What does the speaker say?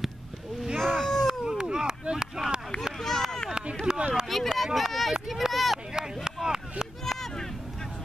Yes! Good job! Good job! Good job! Keep it up, guys! Keep it up! Keep it up!